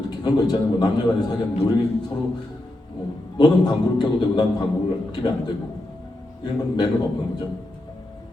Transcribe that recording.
이렇게 그런 거 있잖아요. 뭐 남녀간에 사귀는 우리 서로 뭐 너는 방구를 껴도 되고 나는 방구를 끼면 안 되고 이런 건 매너가 없는 거죠.